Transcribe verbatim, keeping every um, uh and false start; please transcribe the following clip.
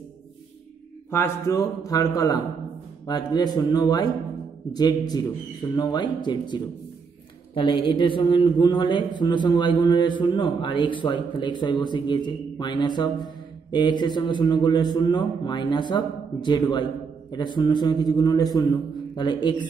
First row third column বাদ দিলে শূন্য Y Z zero, শূন্য Y Z zero. তাহলে এটার সঙ্গে গুণ হলে শূন্যর সঙ্গে ওয়াই গুণ হলে শূন্য আর এক্স ওয়াই, তাহলে এক্স ওয়াই বসে গিয়েছে, মাইনাস অফ এক্সের সঙ্গে শূন্য করলে শূন্য minus of Z Y, এটা শূন্যর সঙ্গে কিছু গুণ হলে শূন্য, তাহলে এক্স।